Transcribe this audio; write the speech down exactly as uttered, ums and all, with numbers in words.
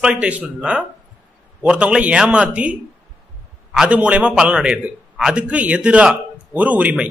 எக்ஸ்பிளாய்டேஷன்னா ஒருத்தவங்களை ஏமாத்தி அது மூலயமா பலன் அடையிறது, அதுக்கு எதிரா ஒரு உரிமை.